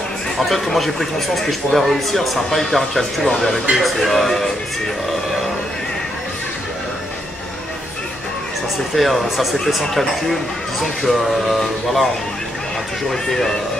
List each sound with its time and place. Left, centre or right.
0.5 s speech: centre
8.9 s speech: centre
13.1 s speech: centre